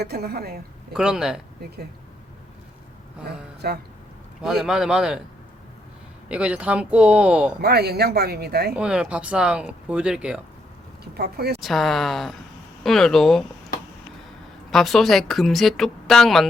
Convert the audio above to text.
같은 거 하네요. 이렇게, 그렇네. 이렇게. 아, 자, 마늘, 마늘, 마늘. 이거 이제 담고 마늘 영양밥입니다. 오늘 밥상 보여드릴게요. 지금 밥 하겠. 자, 오늘도 밥솥에 금세 뚝딱.